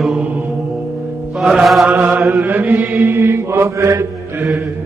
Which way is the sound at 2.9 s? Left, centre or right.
Right.